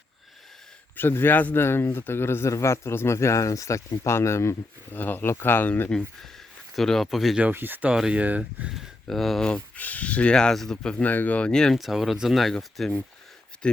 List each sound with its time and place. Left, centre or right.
0.9 s speech: left
2.5 s speech: left
3.9 s speech: left
4.9 s speech: left
6.7 s speech: centre
7.5 s speech: right
8.7 s speech: centre
9.4 s speech: centre
9.7 s speech: left
10.3 s speech: centre
11.0 s speech: left
11.5 s speech: centre
11.8 s speech: centre